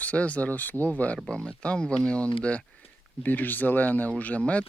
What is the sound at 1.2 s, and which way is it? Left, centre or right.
Speech, centre.